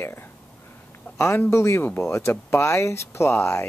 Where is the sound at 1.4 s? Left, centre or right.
Left.